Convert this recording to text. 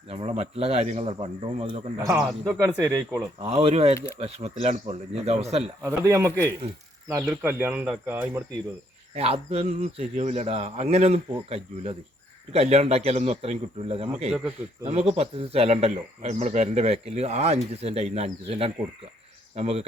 നമ്മളെ മറ്റുള്ള കാര്യങ്ങളാണ് പണ്ടും അതിലൊക്കെ ഉണ്ടാക്കുന്ന അതൊക്കെയാണ് ശരിയായിക്കോളും. ആ ഒരു വിഷമത്തിലാണ് ഇപ്പോൾ ഉള്ളത്. ഇനി ദിവസമല്ല. അത് നമുക്ക് നല്ലൊരു കല്യാണം ഉണ്ടാക്കുക, ഇവിടെ തീരും അത്. അതൊന്നും ശരിയാവില്ലടാ, അങ്ങനെയൊന്നും കഴിയൂല. അത് ഒരു കല്യാണം ഉണ്ടാക്കിയാലൊന്നും അത്രയും കിട്ടൂല നമുക്ക്. അതൊക്കെ കിട്ടും. നമുക്ക് 10 സെന്റ് സ്ഥലം ഉണ്ടല്ലോ നമ്മളെ പേരന്റെ ബാക്കിൽ. ആ 5 സെന്റ് അതിന് 5 സെന്റാണ് കൊടുക്കുക നമുക്ക്.